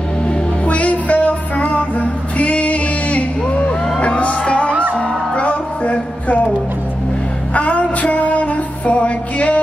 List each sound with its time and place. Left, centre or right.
0.3 s music: left
7.5 s music: left